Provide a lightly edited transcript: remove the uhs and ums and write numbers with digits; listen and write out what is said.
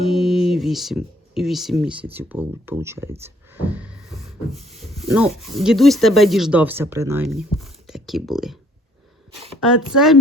І 8 місяців, виходить. Ну, дідусь тебе діждався, принаймні. Такі були. А це.